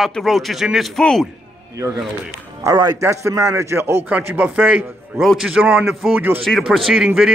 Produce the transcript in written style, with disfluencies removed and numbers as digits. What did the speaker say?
The roaches in this food. You're gonna leave. All right, that's the manager, Old Country Buffet. Roaches are on the food. You'll see the preceding video.